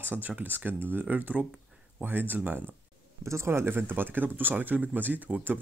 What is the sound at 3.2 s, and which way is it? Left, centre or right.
Speech, right.